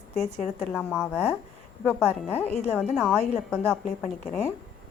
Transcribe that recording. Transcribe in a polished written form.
தேய்ச்சி எடுத்துடலாம் மாவை. இப்போ பாருங்கள், இதில் வந்து நான் ஆயில் இப்போ வந்து அப்ளை பண்ணிக்கிறேன்.